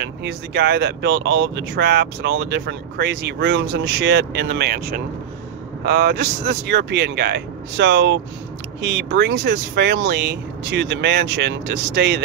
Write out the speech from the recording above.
He's the guy that built all of the traps and all the different crazy rooms and shit in the mansion. Just this European guy. So he brings his family to the mansion to stay